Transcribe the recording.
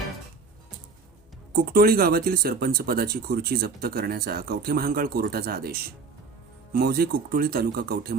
कुकटोळी गावातील सरपंच पदाची खुर्ची जप्त करण्याचा कवठे महांकाळ कोर्टाचा आदेश. मौजे कुकटोळी, तालुका कवठे.